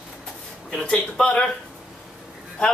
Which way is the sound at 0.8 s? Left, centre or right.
Left.